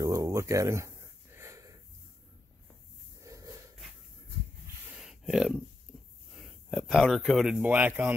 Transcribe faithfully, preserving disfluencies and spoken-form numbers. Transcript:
A little look at him. Yeah, that powder coated black on.